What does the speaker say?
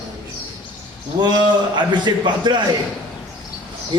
व अभिषेक पात्र आहे.